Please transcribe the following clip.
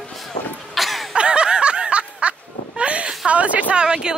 How was your time on Gili?